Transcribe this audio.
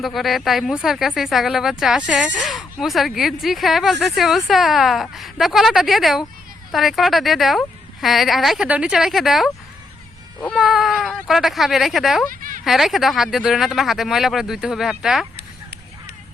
করে, তাই মুসার কাছে ছাগলের বাচ্চা আসে। মুসার গেঞ্জি খায় বলতেছে মুসা। দাও কলাটা দিয়ে দাও, তাহলে কলাটা দিয়ে দাও। হ্যাঁ, রাইখে দাও, নিচে রাইখে দাও। ওমা, কলাটা খাবে, রেখে দাও। হ্যাঁ, রেখে দাও, হাত দিয়ে ধরে না, তোমার হাতে ময়লা পরে ধুইতে হবে হাতটা।